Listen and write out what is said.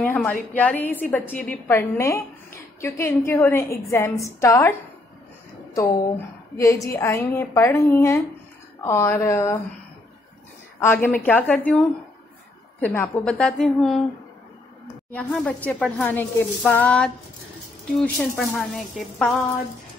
हमारी प्यारी सी बच्ची अभी पढ़ने, क्योंकि इनके हो रहे हैं एग्ज़ाम स्टार्ट, तो ये जी आई हैं, पढ़ रही हैं। और आगे मैं क्या करती हूँ फिर मैं आपको बताती हूँ। यहाँ बच्चे पढ़ाने के बाद, ट्यूशन पढ़ाने के बाद।